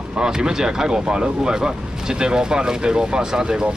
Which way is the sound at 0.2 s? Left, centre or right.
Centre.